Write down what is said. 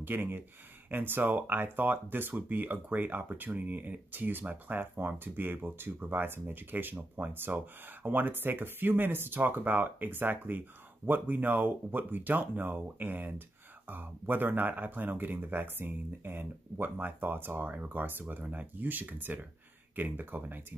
Getting it. And so I thought this would be a great opportunity to use my platform to be able to provide some educational points. So I wanted to take a few minutes to talk about exactly what we know, what we don't know, and whether or not I plan on getting the vaccine and what my thoughts are in regards to whether or not you should consider getting the COVID-19.